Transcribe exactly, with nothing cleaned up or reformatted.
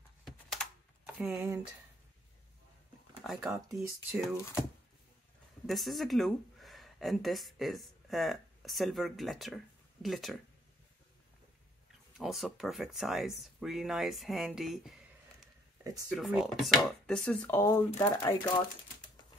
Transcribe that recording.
And I got these two. This is a glue and this is a silver glitter. Glitter. Also perfect size, really nice, handy. It's beautiful. So this is all that I got.